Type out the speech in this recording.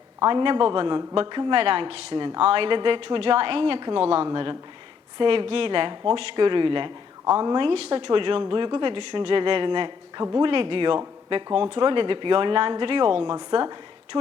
Anne babanın, bakım veren kişinin, ailede çocuğa en yakın olanların sevgiyle, hoşgörüyle, anlayışla çocuğun duygu ve düşüncelerini kabul ediyor ve kontrol edip yönlendiriyor olması.